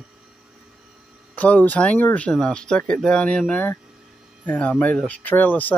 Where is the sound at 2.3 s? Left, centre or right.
Centre.